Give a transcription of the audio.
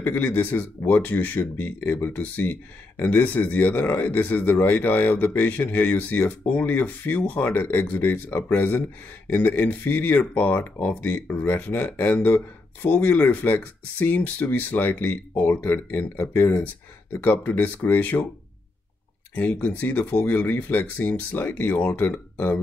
Typically, this is what you should be able to see. And this is the other eye. This is the right eye of the patient. Here you see only a few hard exudates are present in the inferior part of the retina, and the foveal reflex seems to be slightly altered in appearance. The cup to disc ratio, here you can see the foveal reflex seems slightly altered.